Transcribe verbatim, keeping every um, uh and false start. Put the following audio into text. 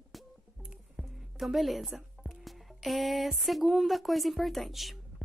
Então, beleza. É, segunda coisa importante.